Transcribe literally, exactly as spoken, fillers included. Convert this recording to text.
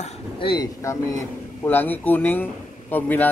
Eh, kami ulangi, kuning kombinasi.